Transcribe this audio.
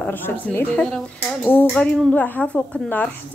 رشه ملح، وغادي نوضعها فوق النار.